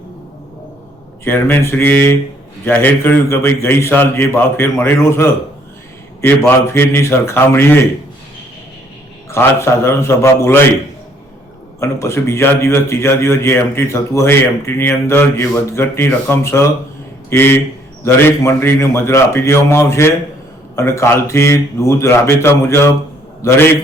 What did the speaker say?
ચેરમેનશ્રીએ જાહેર કર્યું કે ભાઈ, ગઈ સાલ જે ભાવફેર મળેલો છે એ ભાવફેરની સરખામણીએ ખાસ સાધારણ સભા બોલાવી અને પછી બીજા દિવસ, ત્રીજા દિવસ જે એમટી થતું હોય, એમટીની અંદર જે વધઘટની રકમ છે એ દરેક મંડળીને મજરા આપી દેવામાં આવશે અને કાલથી દૂધ રાબેતા મુજબ દરેક.